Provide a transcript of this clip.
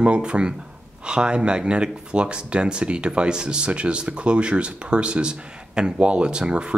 Remote from high magnetic flux density devices such as the closures of purses and wallets and